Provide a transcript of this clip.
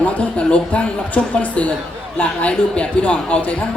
เนาะทั้งตลกทั้งรับชมคอนเสิร์ตหลากหลายรูปแบบพี่น้องเอาใจทั้ง